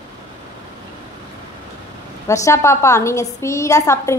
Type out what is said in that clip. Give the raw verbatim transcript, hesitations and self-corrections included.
வர்ஷா பாப்பா, நீங்கள் ஸ்பீடாக சாப்பிட்ருவீங்க.